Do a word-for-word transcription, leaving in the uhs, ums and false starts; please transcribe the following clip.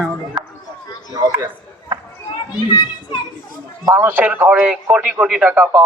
মানুষের ঘরে কোটি কোটি টাকা পাওয়া।